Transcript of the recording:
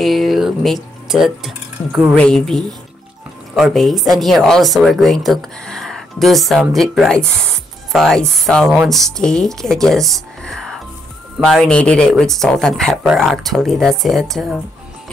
Make that gravy or base. And here also we're going to do some deep fried salmon steak. I just marinated it with salt and pepper. Actually, that's it.